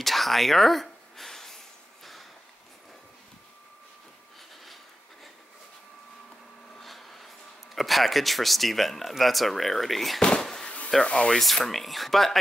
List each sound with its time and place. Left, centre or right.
0.0 s a sound: centre
6.8 s a sound: centre
7.7 s speech: centre
10.2 s fireworks: centre
11.1 s speech: centre
11.3 s speech: centre